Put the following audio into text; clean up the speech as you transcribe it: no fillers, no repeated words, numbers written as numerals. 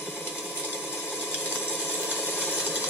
(no speech)